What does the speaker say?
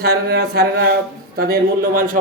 স্যারেরা তাদের মূল্যবান।